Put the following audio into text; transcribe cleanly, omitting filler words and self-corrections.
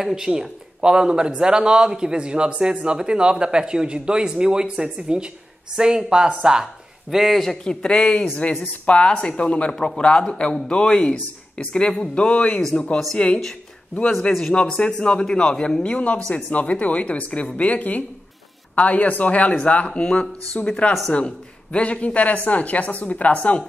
Perguntinha. Qual é o número de 0 a 9, que vezes 999 dá pertinho de 2.820, sem passar? Veja que 3 vezes passa, então o número procurado é o 2. Escrevo 2 no quociente. 2 vezes 999 é 1998, eu escrevo bem aqui. Aí é só realizar uma subtração. Veja que interessante, essa subtração